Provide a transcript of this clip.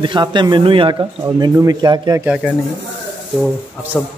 दिखाते हैं मेनू यहाँ का और मेनू में क्या क्या क्या क्या नहीं, तो आप सब।